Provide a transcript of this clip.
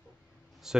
So